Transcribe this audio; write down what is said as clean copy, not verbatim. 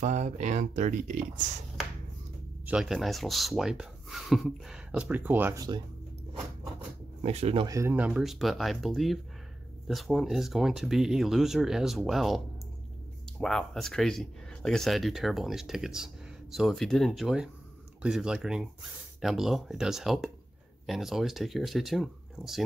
5, and 38. Did you like that nice little swipe? That was pretty cool, actually. Make sure there's no hidden numbers, but I believe this one is going to be a loser as well. Wow, that's crazy. Like I said, I do terrible on these tickets. So if you did enjoy, please leave a like rating down below. It does help. And as always, take care, stay tuned. And we'll see you.